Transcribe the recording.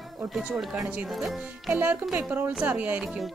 ഒട്ടിച്ചു കൊടുക്കുകയാണ് ചെയ്യുന്നത്. എല്ലാവർക്കും പേപ്പർ റോൾസ് അറിയായിരിക്കും.